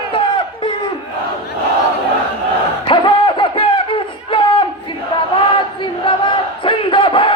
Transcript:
তাকবীর। হেফাজতে ইসলাম জিন্দাবাদ, জিন্দাবাদ। জিন্দাবাদ।